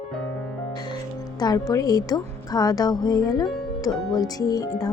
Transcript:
তারপরে এই তো খাওয়া দাওয়া হয়ে গেল। তো বলছি।